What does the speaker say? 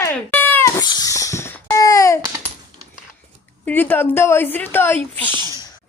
Літак, давай, злітай.